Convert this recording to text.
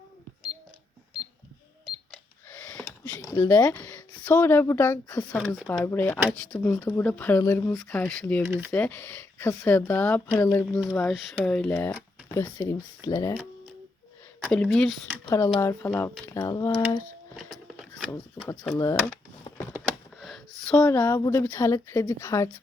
Bu şekilde. Sonra buradan kasamız var. Burayı açtığımızda burada paralarımız karşılıyor bizi. Kasada paralarımız var. Şöyle göstereyim sizlere. Böyle bir sürü paralar falan filan var. Kasamızı kapatalım. Sonra burada bir tane kredi kartı.